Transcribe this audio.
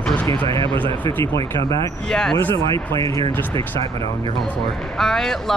First games I had was that 15-point comeback. Yes. What is it like playing here and just the excitement on your home floor? I love